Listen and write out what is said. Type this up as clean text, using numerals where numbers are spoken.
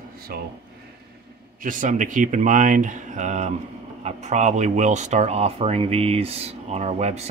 So just something to keep in mind. I probably will start offering these on our website.